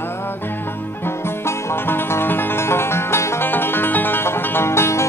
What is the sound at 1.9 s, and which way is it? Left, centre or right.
Music, left.